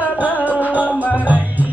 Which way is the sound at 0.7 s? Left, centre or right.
Right.